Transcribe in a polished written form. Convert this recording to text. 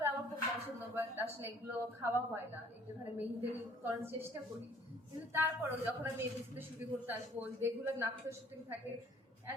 আমার খুব পছন্দ, বাট আসলে এগুলো খাওয়া হয় না, একটুখানি মেইনটেইন করার চেষ্টা করি। কিন্তু তারপরেও যখন আমি এবিসিতে শুটিং করতে আসবো, রেগুলার নাটকের শুটিং থাকে।